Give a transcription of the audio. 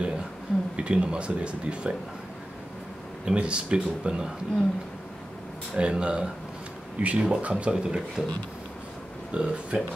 There, between the muscle there's a defect. That means it's split open. And usually what comes out is the rectum, the fat.